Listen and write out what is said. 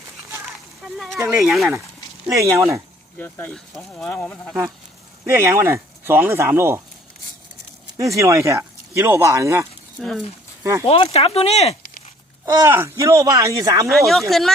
จักเลขหยังนั่นน่ะ เลขหยังวะน่ะ เดี๋ยวใส่อีกสองหัว หัวมันหัก ฮะ เลขหยังวะน่ะ 2 หรือ 3 โล นี่สิหน่อยแท้ กิโลบาทนึงฮะ โอ้ มันจับตัวนี้ เออ กิโลบาทนี่ 3 โล เอายกขึ้นม